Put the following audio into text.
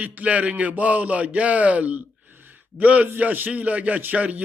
İplerini bağla gel. Gözyaşıyla geçer.